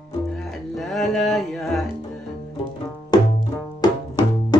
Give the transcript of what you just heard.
يا علالا يا علالا.